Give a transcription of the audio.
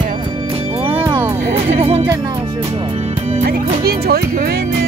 어떻게 혼자 나오셔서? 아니, 거긴 저희 교회는.